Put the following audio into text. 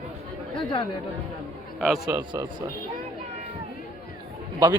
হ্যাঁ, জানি, এটা তো জানি। আচ্ছা আচ্ছা আচ্ছা। ভাবি।